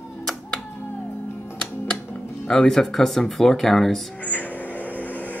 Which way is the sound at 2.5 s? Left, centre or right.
Centre.